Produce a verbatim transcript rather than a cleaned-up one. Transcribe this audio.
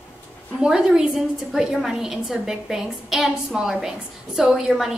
More the reasons to put your money into big banks and smaller banks, so your money